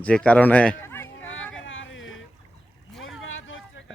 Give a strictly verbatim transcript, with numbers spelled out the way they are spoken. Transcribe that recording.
যে কারণে।